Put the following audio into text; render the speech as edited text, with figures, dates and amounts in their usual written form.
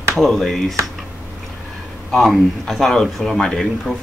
Hello, ladies. I thought I would put on my dating profile.